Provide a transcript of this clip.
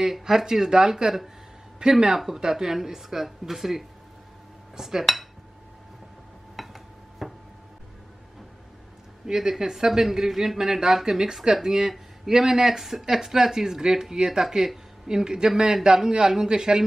हर चीज़ डालकर फिर मैं आपको बताती हूँ इसका दूसरी स्टेप। ये देखें, सब इंग्रेडिएंट मैंने डाल के मिक्स कर दिए हैं। ये मैंने एक्स्ट्रा चीज़ ग्रेट की है ताकि इन जब मैं डालूंगी आलू के शेल।